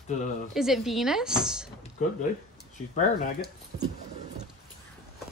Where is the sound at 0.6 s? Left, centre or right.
Centre.